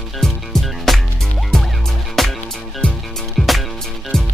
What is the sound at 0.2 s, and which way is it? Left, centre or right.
Music, centre.